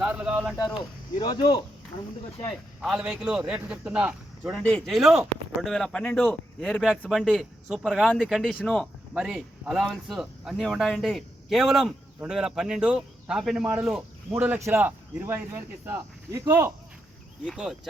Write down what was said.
కార్లు కావాలంటారు. ఈరోజు మన ముందుకు వచ్చాయి ఆల్ వెహికల్. రేట్లు చెప్తున్నా చూడండి. జైలో 2012 ఎయిర్ బ్యాగ్స్ బండి, సూపర్గా ఉంది కండిషను. మరి అలావెన్స్ అన్నీ ఉన్నాయండి. కేవలం 2012 top end model 3,25,000కి ఇస్తా. ఈకో.